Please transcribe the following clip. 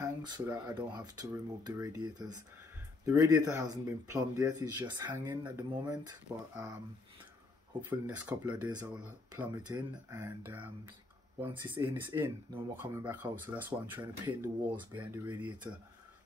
So that I don't have to remove the radiators. The radiator hasn't been plumbed yet, it's just hanging at the moment, but hopefully in the next couple of days I will plumb it in, and once it's in, it's in, no more coming back out. So that's why I'm trying to paint the walls behind the radiator.